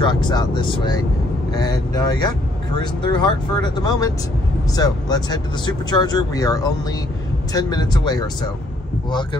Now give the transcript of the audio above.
Trucks out this way. And yeah, cruising through Hartford at the moment. So let's head to the supercharger. We are only 10 minutes away or so. Welcome.